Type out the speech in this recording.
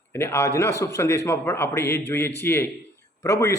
અને આજના શુભ સંદેશમાં પણ આપણે એ જ જોઈએ છીએ. પ્રભુ.